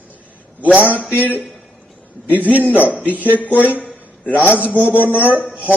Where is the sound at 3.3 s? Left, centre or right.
Left.